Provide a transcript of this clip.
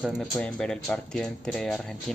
Donde pueden ver el partido entre Argentina.